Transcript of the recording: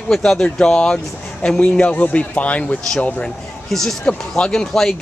With other dogs, and we know he'll be fine with children. He's just a plug and play.